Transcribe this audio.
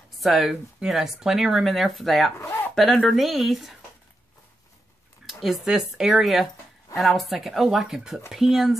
So, you know, there's plenty of room in there for that. But underneath is this area, and I was thinking, oh, I can put pens.